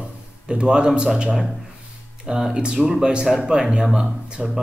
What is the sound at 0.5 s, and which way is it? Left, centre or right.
Speech, centre.